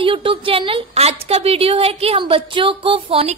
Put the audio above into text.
YouTube channel. आज का video है कि हम बच्चों को फोनिक।